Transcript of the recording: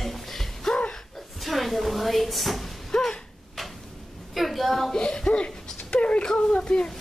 Let's turn the lights. Here we go. It's very cold up here.